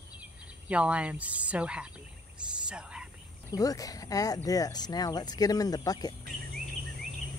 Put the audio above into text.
Y'all, I am so happy, so happy. Look at this. Now let's get them in the bucket.